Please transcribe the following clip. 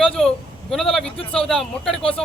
ఈరోజు గుణదల విద్యుత్ సౌధ ముట్టడి కోసం.